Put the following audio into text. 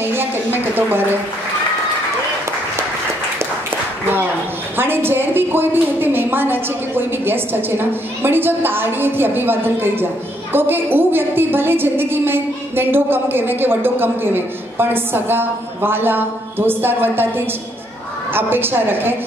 અહીંયા કેમ કેતો ભરે. વાહ. હાણે જેર બી કોઈ બી हिते મહેમાન અચે કે કોઈ બી ગેસ્ટ અચે ના, મણી જો તાળીએથી અભિવાદન કઈ જા, કો કે ઉ વ્યક્તિ ભલે જિંદગી में નંઢો કમ કેવે કે વડો કમ કેવે, પણ સગા વાલા દોસ્તાર વતાથી જ અપેક્ષા રખે.